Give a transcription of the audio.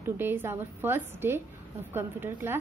Today is our first day of computer class.